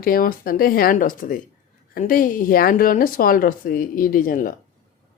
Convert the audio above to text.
ఏమొస్తుందంటే హ్యాండ్ వస్తుంది. అంటే ఈ హ్యాండ్లోనే షోల్డర్ వస్తుంది ఈ డిజైన్లో.